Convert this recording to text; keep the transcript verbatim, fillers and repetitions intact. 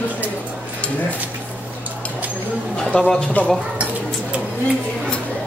쳐다봐, 쳐다봐.